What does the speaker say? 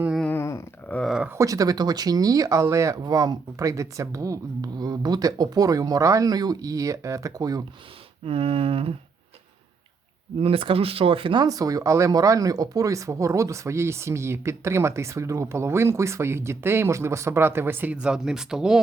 Хочете ви того чи ні, але вам прийдеться бути опорою моральною і такою, ну, не скажу, що фінансовою, але моральною опорою свого роду, своєї сім'ї, підтримати і свою другу половинку, і своїх дітей, можливо, собрати весь рід за одним столом.